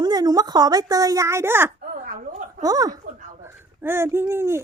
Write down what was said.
เนี่ยหนูมาขอใบเตยยายเด้อ เออ เอาโลด โอ้ คนเอาดอก เออ นี่นี่นี่